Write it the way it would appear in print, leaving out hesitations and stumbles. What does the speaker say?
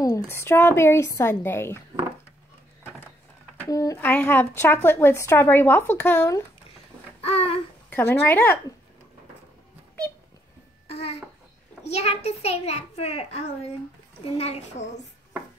Strawberry sundae. I have chocolate with strawberry waffle cone. Coming right up. Beep. You have to save that for the Nutterfuls.